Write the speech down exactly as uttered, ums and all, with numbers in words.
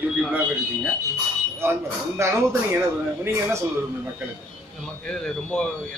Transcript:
யூடியூப்லாம் போயிருக்கீங்க. அந்த அனுபவத்தை நீங்கள் என்ன நீங்கள் என்ன சொல்ல விரும்புறீங்க மக்களுக்கு? நமக்கு ரொம்ப.